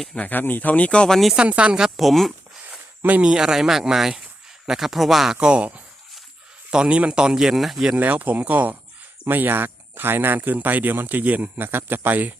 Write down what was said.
นะครับ นี่เท่านี้ก็วันนี้สั้น ๆ ครับ ผม ไม่มีอะไรมากมาย นะครับ เพราะว่าก็ ตอนนี้มันตอนเย็นนะเย็นแล้วผมก็ ไม่อยากถ่ายนานเกินไปเดี๋ยวมันจะเย็นนะครับ จะไป